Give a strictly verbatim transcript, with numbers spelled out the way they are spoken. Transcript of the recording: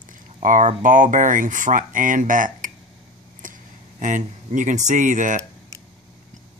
are ball bearing front and back. And you can see that